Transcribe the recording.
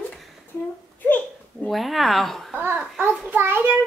2, 3. Wow. A spider.